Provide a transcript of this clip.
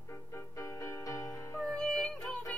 Ring.